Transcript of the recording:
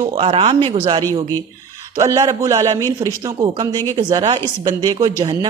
आराम में गुजारी होगी, तो अल्लाह रब्बुल आलमीन फरिश्तों को हुक्म देंगे कि ज़रा इस बंदे को जहन्नम।